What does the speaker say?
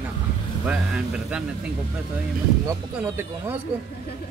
No. Va a prestarme 5 pesos ahí, No, porque no te conozco.